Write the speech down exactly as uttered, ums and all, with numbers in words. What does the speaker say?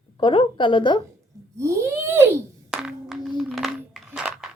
করো, কালো দাও।